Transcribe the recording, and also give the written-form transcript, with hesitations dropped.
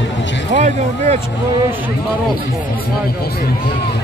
Final match Croatia Morocco. Final match.